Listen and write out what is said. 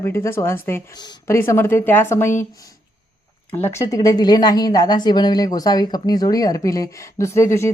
भेटीत स्वहस्ते. परिसमर्थे त्या समयी लक्ष तिकडे दिले नाही. दादासी बनविले गोसावी खपनी जोडी अर्पिले. दुसरे दिवशी.